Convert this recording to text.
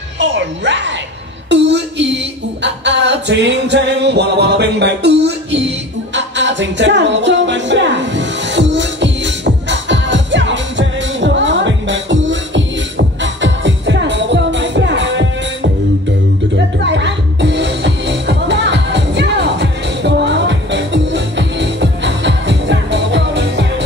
All right. Ooh ee ooh ah ah, ting tang, walla walla bang bang. Ooh ee ooh ah ah, ting tang, 上中下。 Ooh ee ooh ah ah, ting tang, walla bang bang. Ooh ee ooh ah ah, ting tang, 上中下。再来。右左。上中下。